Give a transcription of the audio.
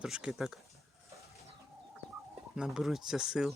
Трошки так наберуться сил.